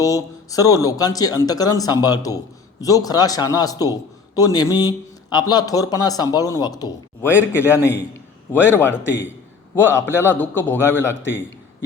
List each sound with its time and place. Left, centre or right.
0.0 s a man's voice: centre